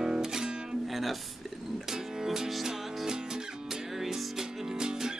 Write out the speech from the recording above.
And uff Stad, there he stood.